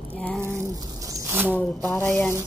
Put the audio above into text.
Yan. Small. Para yan.